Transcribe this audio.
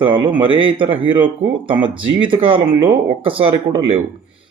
మరే ఇతర హీరోకు తమ జీవితకాలంలో ఒక్కసారి కూడా లేవు.